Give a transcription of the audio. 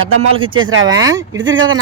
పెద్దమ్మ వాళ్ళకి ఇచ్చేసి రావా. ఇటు తిరిగి.